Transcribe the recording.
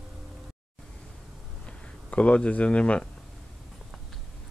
Колодязя нема.